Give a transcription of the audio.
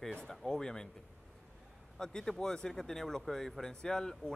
Que esta, obviamente. Aquí te puedo decir que tiene bloqueo diferencial,